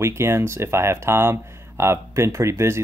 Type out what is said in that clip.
Weekends if I have time. I've been pretty busy.